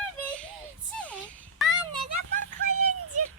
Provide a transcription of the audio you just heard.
Benim için. Anne de bak oyuncuk.